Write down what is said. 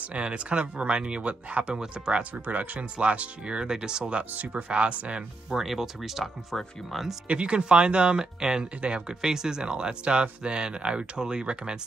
And it's kind of reminding me of what happened with the Bratz reproductions last year. They just sold out super fast and weren't able to restock them for a few months. If you can find them and they have good faces and all that stuff, then I would totally recommend.